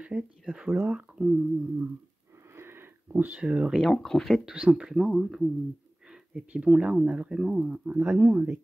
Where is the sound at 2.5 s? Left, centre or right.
Right.